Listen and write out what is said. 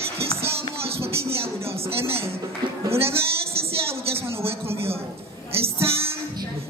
Thank you so much for being here with us. Amen. Whatever else is here, we just want to welcome you all. It's time.